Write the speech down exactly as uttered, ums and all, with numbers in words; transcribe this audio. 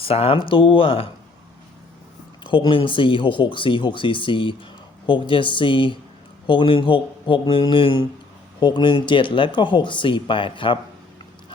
สามตัว หก หนึ่ง สี่ หก หก สี่ หก สี่ สี่ หก เจ็ด สี่ หก หนึ่ง หก หก หนึ่ง หนึ่ง หก หนึ่ง เจ็ด และก็ หก สี่ แปด ครับ